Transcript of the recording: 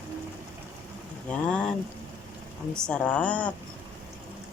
Ayan. Ang sarap.